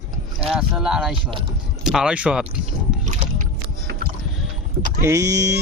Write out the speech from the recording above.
আসলে 250 হাত। 250 হাত। এই।